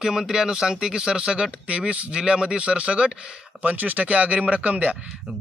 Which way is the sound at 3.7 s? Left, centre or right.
Right.